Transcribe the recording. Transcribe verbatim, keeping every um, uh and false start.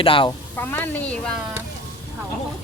ดาว ประมาณนี้ว่าเขา